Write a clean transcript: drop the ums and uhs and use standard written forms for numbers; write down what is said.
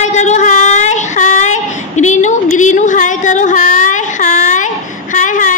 करो, हाय हाय। ग्रीनू ग्रीनू हाय करो, हाय हाय हाय हाय।